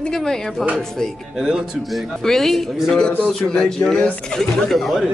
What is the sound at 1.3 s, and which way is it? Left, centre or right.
Speech, centre.